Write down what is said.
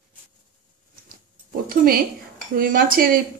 প্রথমে রুই মাছের এই